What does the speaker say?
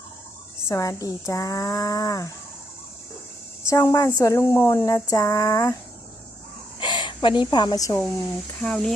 สวัสดีจ้า ช่องบ้านสวนลุงมนนะจ๊ะ วันนี้พามาชมข้าวเหนี